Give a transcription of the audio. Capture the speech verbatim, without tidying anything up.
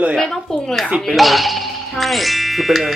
เลยอะ ไม่ต้องปรุงเลยอ่ะ สิบไปเลย ใช่ สิบไปเลย